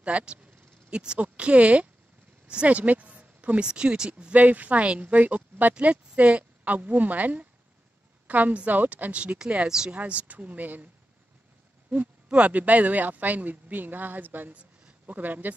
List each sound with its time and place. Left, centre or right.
0.0 s speech: right
2.4 s a sound: right
3.6 s speech: centre
4.3 s speech: right
11.9 s speech: right
14.5 s a woman's voice: right